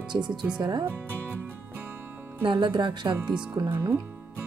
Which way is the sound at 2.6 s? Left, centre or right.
Right.